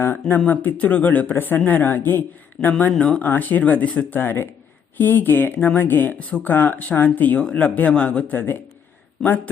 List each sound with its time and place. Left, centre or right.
0.0 s speech: left
2.9 s speech: centre
3.2 s speech: left